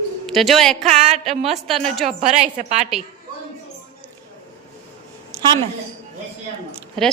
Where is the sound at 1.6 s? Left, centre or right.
Centre.